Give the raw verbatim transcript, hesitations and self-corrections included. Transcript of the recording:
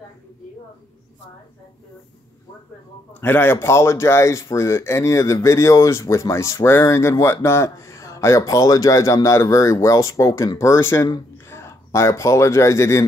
And I apologize for the, any of the videos with my swearing and whatnot. I apologize I'm not a very well-spoken person. I apologize I didn't.